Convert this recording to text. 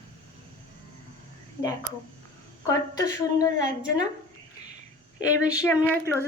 দেখো কত সুন্দর লাগছে না? এর বেশি আমি আর ক্লোজ।